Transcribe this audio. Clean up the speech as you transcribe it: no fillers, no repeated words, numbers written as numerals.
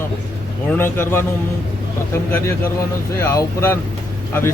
પૂર્ણ કરવાનું પ્રથમ કાર્ય કરવાનું છે. આ ઉપરાંત આ.